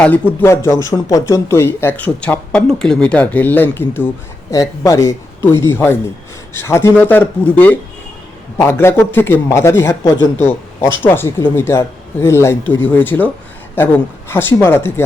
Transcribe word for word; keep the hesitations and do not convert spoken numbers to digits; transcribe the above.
Alipurduar junction পর্যন্তই একশো ছাপ্পান্ন kilometre rail line কিন্তু একবারে তৈরি হয়নি। স্বাধীনতার পূর্বে বাগরাকোট থেকে মাদারিহাট পর্যন্ত অষ্টআশি kilometre rail line তৈরি হয়েছিল এবং হাসিমারা থেকে।